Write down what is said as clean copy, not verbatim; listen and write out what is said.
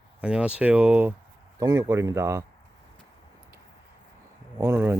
안녕하세요. 동력골입니다. 오늘은